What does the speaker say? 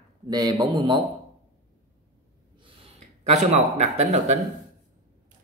Đề 41. Câu số 1, đặc tính đầu tính.